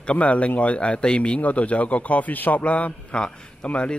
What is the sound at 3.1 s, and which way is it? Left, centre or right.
Speech, left.